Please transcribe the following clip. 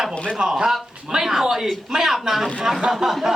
ผมไม่พอ ครับ ไม่พออีก ไม่อาบน้ำครับ